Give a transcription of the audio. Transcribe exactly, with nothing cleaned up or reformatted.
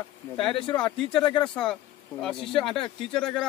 తయారు చేసారు. ఆ టీచర్ దగ్గర శిష్య అంటే టీచర్ దగ్గర.